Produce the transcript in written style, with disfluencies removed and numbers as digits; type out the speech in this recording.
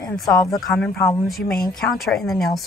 And solve the common problems you may encounter in the nail.